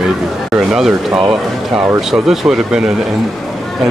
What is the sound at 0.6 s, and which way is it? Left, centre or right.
Speech, centre.